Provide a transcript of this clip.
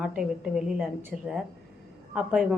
நாட்டை விட்டு வெளியில் அனுப்பிச்சிடுறார். அப்போ இவங்க.